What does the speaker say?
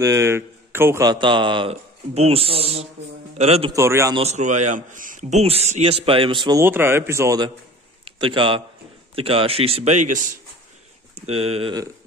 Kaut kā tā būs reduktoru, jā, noskrūvējām. Būs iespējams vēl otrā epizode. Tā kā šīs ir beigas.